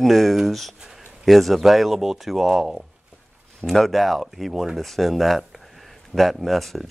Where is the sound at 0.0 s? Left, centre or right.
Centre.